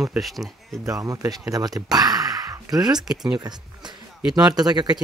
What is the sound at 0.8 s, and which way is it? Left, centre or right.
Speech, right.